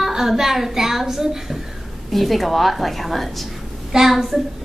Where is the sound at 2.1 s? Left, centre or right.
Centre.